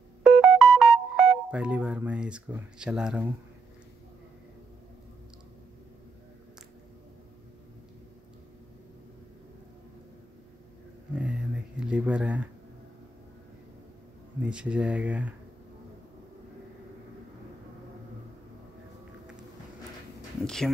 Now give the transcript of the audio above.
पहली बार मैं इसको चला रहा हूँ। देखिए लीवर है, नीचे जाएगा। देखिए।